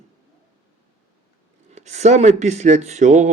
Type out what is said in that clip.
Саме після цього.